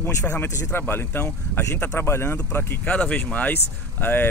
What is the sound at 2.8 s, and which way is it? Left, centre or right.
Speech, centre.